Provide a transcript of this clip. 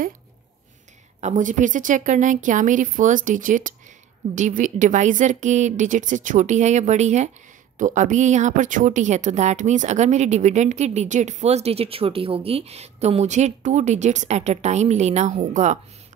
अब मुझे फिर से चेक करना है क्या मेरी first digit divisor के डिजिट से छोटी है या बड़ी है। तो अभी ये यहाँ पर छोटी है, तो that means अगर मेरी डिविडेंड की digit first digit छोटी होगी तो मुझे 2 digits at a time लेना होगा।